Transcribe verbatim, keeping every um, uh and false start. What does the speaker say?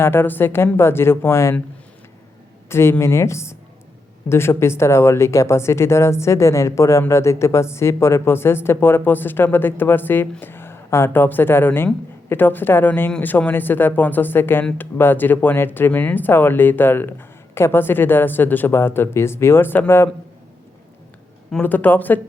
আঠারো সেকেন্ড বা zero point three minutes, দুশো পিস তার আওয়ারলি ক্যাপাসিটি দাঁড়াচ্ছে। দেন এরপরে আমরা দেখতে পাচ্ছি পরের প্রসেস। পরের প্রসেসটা আমরা দেখতে পাচ্ছি top set ironing. এই top set ironing সময় নিচ্ছে তার পঞ্চাশ সেকেন্ড বা zero point eight three minutes, hourly তার ক্যাপাসিটি দাঁড়াচ্ছে দুশো বাহাত্তর পিস। ভিউয়ার্স, আমরা মূলত টপ সেট।